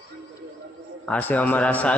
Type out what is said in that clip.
આ છે અમારા.